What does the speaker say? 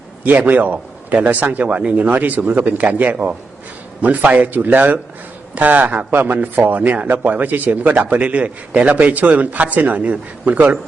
แยกไม่ออก แต่เราสร้างจังหวะนี้อย่างน้อยที่สุดมันก็เป็นการแยกออก เหมือนไฟจุดแล้ว ถ้าหากว่ามันฝ่อเนี่ยเราปล่อยไว้เฉยๆมันก็ดับไปเรื่อยๆแต่เราไปช่วยมันพัดเสียหน่อยนึงมันก็